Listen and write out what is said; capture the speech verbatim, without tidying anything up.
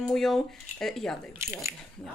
Mówią, e, jadę już, jadę, jadę.